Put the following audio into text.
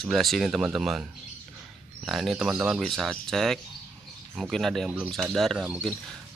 Sebelah sini teman-teman. Nah, ini teman-teman bisa cek, mungkin ada yang belum sadar. Nah, mungkin.